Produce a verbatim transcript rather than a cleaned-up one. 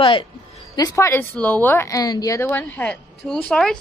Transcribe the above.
But this part is lower and the other one had two stories.